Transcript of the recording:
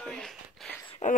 And